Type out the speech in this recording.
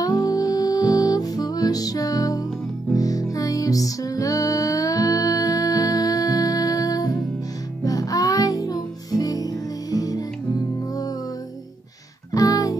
All for show. I used to love, but I don't feel it anymore. I